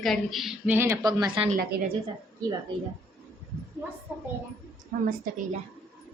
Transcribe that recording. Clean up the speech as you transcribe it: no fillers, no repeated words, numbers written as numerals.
કાઢવી. મેં હે ને પગમાં સાંડલા કર્યા, જોતા કેવા કર્યા? મસ્ત કર્યા. હા, મસ્ત કર્યા.